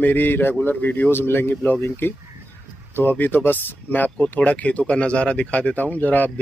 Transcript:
मेरी regular videos मिलेंगी blogging की। तो अभी तो बस मैं आपको थोड़ा खेतों का नज़ारा दिखा देता हूँ, ज़रा आप।